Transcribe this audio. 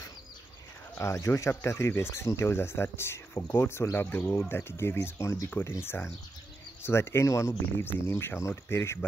John chapter 3 verse 16 tells us that for God so loved the world that he gave his only begotten Son, so that anyone who believes in him shall not perish but